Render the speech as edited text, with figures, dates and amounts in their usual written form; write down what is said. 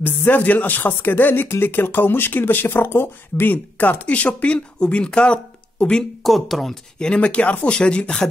بزاف ديال الأشخاص كذلك اللي كيلقاو مشكل باش يفرقوا بين carte e-shopping وبين كود 30، يعني ما كيعرفوش هذه.